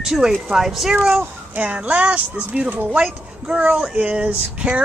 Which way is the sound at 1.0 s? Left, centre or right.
Right.